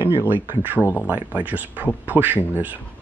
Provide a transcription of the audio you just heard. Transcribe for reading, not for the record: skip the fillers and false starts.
Manually control the light by just pushing this.